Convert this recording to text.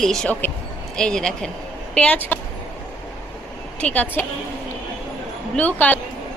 ওকে, এই যে দেখেন পেঁয়াজ, ঠিক আছে, ব্লু কালার।